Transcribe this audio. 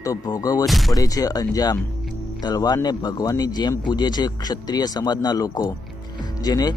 તો ભોગવવો જ પડે છે અંજામ. તલવારને ભગવાનની જેમ પૂજે છે ક્ષત્રિય સમાજના લોકો, જેને.